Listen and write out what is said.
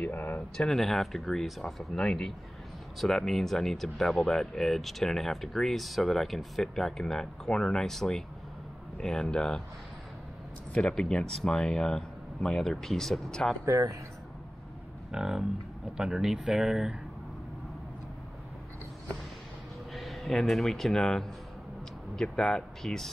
10.5 degrees off of 90. So that means I need to bevel that edge 10.5 degrees so that I can fit back in that corner nicely and fit up against my other piece at the top there, up underneath there. And then we can get that piece.